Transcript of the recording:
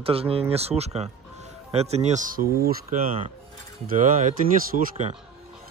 Это же не сушка. Это не сушка. Да, это не сушка.